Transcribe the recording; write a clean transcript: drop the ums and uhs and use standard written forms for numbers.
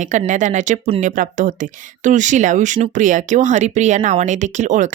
कन्यादानाचे पुण्य प्राप्त होते. तुळशीला विष्णुप्रिया किंवा हरिप्रिया नावाने देखील ओळखले.